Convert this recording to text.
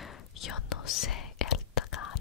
Yo no sé el.